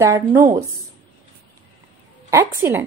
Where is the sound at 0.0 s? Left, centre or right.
Centre.